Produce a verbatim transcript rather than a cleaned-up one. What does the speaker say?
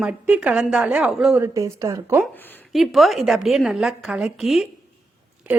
மட்டி கலந்தாலே அவ்வளோ ஒரு டேஸ்ட்டாக இருக்கும். இப்போ இதை அப்படியே நல்லா கலக்கி.